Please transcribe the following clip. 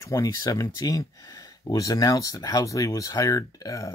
2017. It was announced that Housley was hired